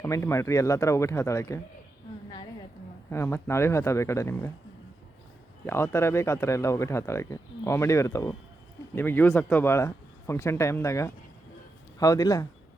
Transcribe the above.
Comment ಮಾಡಿರಿ. ಎಲ್ಲ ಥರ ಒಗಟು ಹೇಳ್ತಾಳಕ್ಕೆ. ನಾಳೆ ಹೇಳ್ತೀನಿ. ಹಾಂ, ಮತ್ತು ನಾಳೆ ಹೇಳ್ತಾ ಬೇಕಾಡ ನಿಮ್ಗೆ ಯಾವ ಥರ ಬೇಕು ಆ ಥರ ಎಲ್ಲ ಒಗಟು ಹೇಳ್ತಾಳಕ್ಕೆ. ಕಾಮಿಡಿ ಇರ್ತಾವೆ, ನಿಮಗೆ ಯೂಸ್ ಆಗ್ತಾವೆ ಭಾಳ ಫಂಕ್ಷನ್ ಟೈಮ್ದಾಗ, ಹೌದಿಲ್ಲ?